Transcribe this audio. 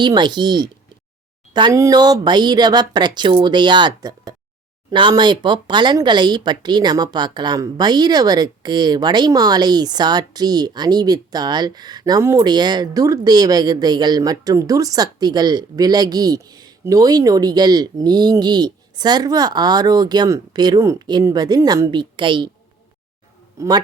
தீமஹி தன்னோ பைரவ பிரச்சோதயாத். நாம் இப்போ பலன்களை பற்றி நம்ம பார்க்கலாம். பைரவருக்கு வடைமாலை சாற்றி அணிவித்தால் நம்முடைய துர்தேவதைகள் மற்றும் துர்சக்திகள் விலகி நோய் நொடிகள் நீங்கி சர்வ ஆரோக்கியம் பெறும் என்பது நம்பிக்கை.